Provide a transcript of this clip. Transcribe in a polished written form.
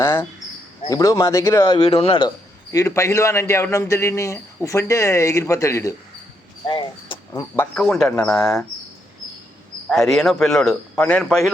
ఇప్పుడు మా దగ్గర వీడు ఉన్నాడు, వీడు పహిల్వాన్ అంటే ఎవడు నమ్ముతాడు? వీడిని ఉఫ్ అంటే ఎగిరిపోతాడు వీడు. బక్కగా ఉంటాడు నాన్న, హరి అనో పిల్లోడు. నేను.